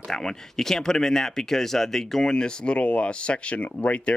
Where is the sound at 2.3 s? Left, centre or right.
Left.